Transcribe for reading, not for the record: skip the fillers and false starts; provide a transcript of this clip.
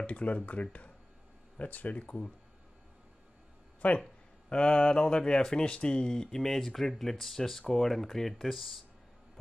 Particular grid. That's really cool. Fine. Now that we have finished the image grid, let's just go ahead and create this.